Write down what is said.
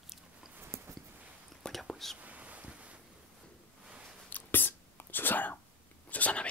Vaya pues. Psst, Susana, Susana, ven.